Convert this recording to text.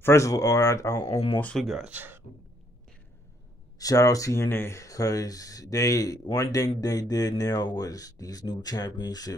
First of all, I almost forgot. Shout out TNA, because one thing they did nail was these new championship.